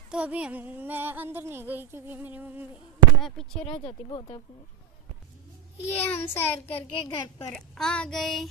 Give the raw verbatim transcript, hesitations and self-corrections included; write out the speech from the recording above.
तो अभी हम मैं अंदर नहीं गई क्योंकि मेरी मम्मी, मैं पीछे रह जाती बहुत। अब ये हम सैर करके घर पर आ गए।